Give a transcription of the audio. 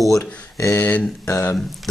And